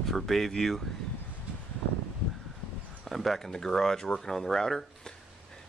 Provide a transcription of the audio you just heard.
For Bayview. I'm back in the garage working on the router.